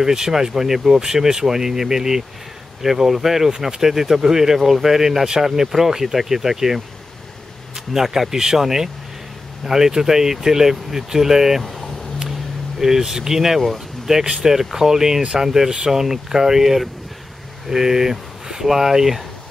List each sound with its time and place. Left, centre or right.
0.0 s speech: centre
12.3 s vehicle: centre
14.1 s speech: centre
14.4 s speech: centre